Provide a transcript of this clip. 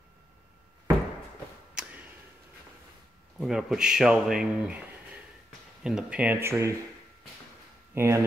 We're going to put shelving in the pantry and